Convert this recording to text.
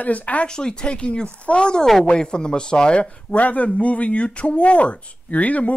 Is actually taking you further away from the Messiah rather than moving you towards. You're either moving